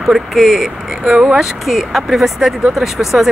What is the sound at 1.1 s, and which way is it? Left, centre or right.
Speech, right.